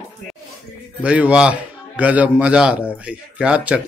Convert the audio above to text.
भाई वाह गजब, मजा आ रहा है भाई, क्या चटनी।